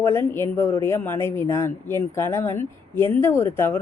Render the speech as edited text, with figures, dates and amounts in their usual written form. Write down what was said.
கோவலன் என்பவருடைய மனைவி நான். என் கணவன் எந்த ஒரு தவறும்.